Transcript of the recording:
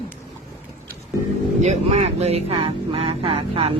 เยอะมากเลยค่ะ มาค่ะ ทาน